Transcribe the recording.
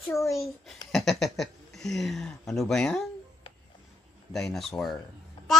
Ano ba yan? Dinosaur.